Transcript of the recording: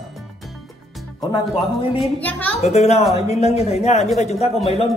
Có nặng quá không em Min? Dạ không. Từ từ nào, anh Min nâng như thế nha. Như vậy chúng ta có mấy lon?